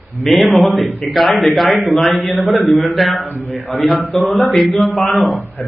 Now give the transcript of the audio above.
මේ මොහොතේ 1යි 2යි 3යි කියනකොට නිවනට අරිහත් කරවලා පිරිනිවන් පානවා.